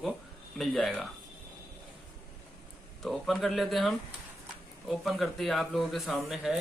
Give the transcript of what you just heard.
को मिल जाएगा। तो ओपन कर लेते हैं हम। ओपन करते ही आप लोगों के सामने है।